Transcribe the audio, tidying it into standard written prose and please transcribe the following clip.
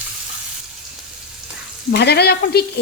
ভাজাটা যখন ঠিক